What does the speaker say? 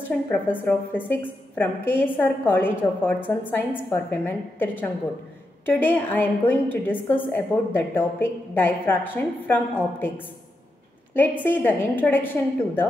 Assistant Professor of Physics from KSR College of Arts and Science for Women, Tiruchengode. Today I am going to discuss about the topic diffraction from optics. Let's see the introduction to the